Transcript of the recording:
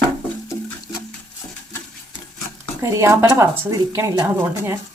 കരിയാപ്പല പറിച്ചതിരിക്കണില്ല, അതുകൊണ്ട് ഞാൻ